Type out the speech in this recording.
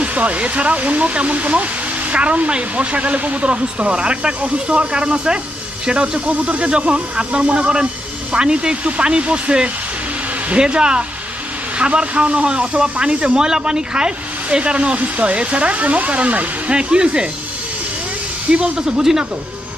অসুস্থ হয়। এছাড়া অন্য তেমন কোনো কারণ নাই বর্ষাকালে কবুতর অসুস্থ হওয়ার। আরেকটা অসুস্থ হওয়ার কারণ আছে, সেটা হচ্ছে কবুতরকে যখন আপনার মনে করেন পানিতে একটু পানি পড়ছে, ভেজা খাবার খাওয়ানো হয় অথবা পানিতে ময়লা পানি খায়, এই কারণে অসুস্থ হয়, এছাড়া কোনো কারণ নাই। হ্যাঁ, কি হয়েছে, কি বলতেছো বুঝি না তো।